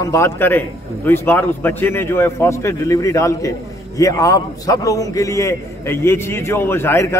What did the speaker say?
हम बात करें तो इस बार उस बच्चे ने जो है फास्टेस्ट डिलीवरी डाल के ये आप सब लोगों के लिए ये चीज़ जो वो जाहिर कर।